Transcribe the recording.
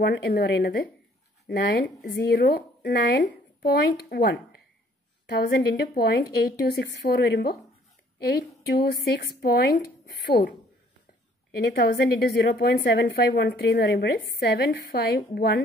1 എന്ന് പറയുന്നത് 909.1. 1000 into 0.8264 വരുമ്പോൾ 826.4. ഇനി 1000 into 0.7513 എന്ന് പറയുമ്പോൾ 751.